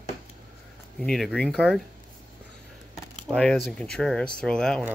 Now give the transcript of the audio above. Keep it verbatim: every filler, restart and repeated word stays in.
You need a green card? Baez and Contreras. Throw that one on.